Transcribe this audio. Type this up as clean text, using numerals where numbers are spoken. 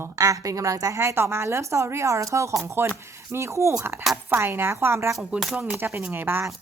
อ่ะเป็นกำลังใจให้ต่อมา Love Story Oracle ของคนมีคู่ค่ะธาตุไฟนะ ความรักของคุณช่วงนี้จะเป็นยังไงบ้าง